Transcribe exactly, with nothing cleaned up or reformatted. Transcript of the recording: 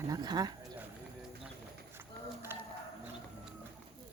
นะคะ